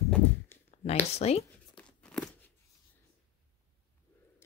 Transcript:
nicely.